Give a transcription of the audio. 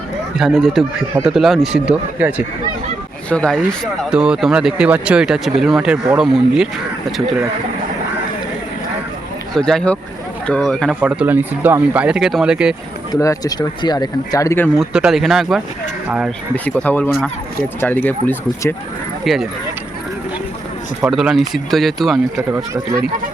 এখানে যেহেতু ফটো তোলাও নিষিদ্ধ, ঠিক আছে। সো গাইস, তো তোমরা দেখতে পাচ্ছ এটা হচ্ছে বেলুড় মঠের বড় মন্দির, ছবি তুলে রাখি। তো যাই হোক, তো এখানে ফটো তোলা নিষিদ্ধ, আমি বাইরে থেকে তোমাদেরকে তুলে ধরার চেষ্টা করছি। আর এখানে চারিদিকের মুহূর্তটা দেখে নাও একবার, আর বেশি কথা বলবো না, ঠিক আছে। চারিদিকে পুলিশ ঘুরছে, ঠিক আছে। তো ফটো তোলা নিষিদ্ধ যেহেতু, আমি একটা ফটো তুলে নিই।